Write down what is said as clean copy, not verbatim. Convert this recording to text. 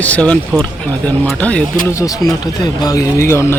74 అది అనమాట. ఎద్దులు చూసుకున్నట్టయితే బాగా హెవీగా ఉన్నాయి.